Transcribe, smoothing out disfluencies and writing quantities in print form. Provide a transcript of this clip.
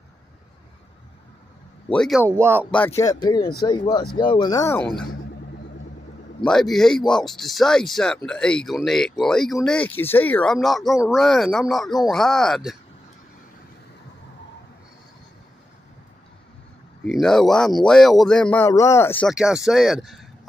We gonna walk back up here and see what's going on. Maybe he wants to say something to Eagle Nick. Well, Eagle Nick is here. I'm not gonna run. I'm not gonna hide. You know, I'm well within my rights. Like I said,